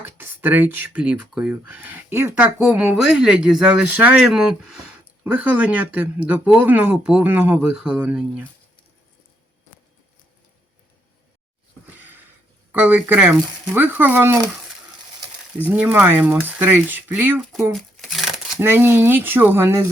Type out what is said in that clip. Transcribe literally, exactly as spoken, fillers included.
Стрейч плівкою. І в такому вигляді залишаємо вихолоняти до повного-повного вихолонення. Коли крем вихолонув, знімаємо стрейч плівку, на ній нічого не